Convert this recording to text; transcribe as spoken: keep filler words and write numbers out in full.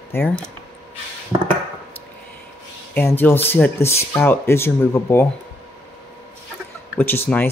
There. And you'll see that this spout is removable, which is nice.